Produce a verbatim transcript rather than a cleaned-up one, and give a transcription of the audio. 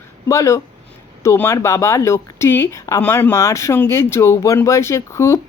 বলো, তোমার বাবা লোকটি আমার মার সঙ্গে যৌবন বয়সে খুব।